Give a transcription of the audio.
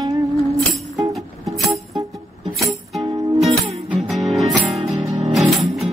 (no speech)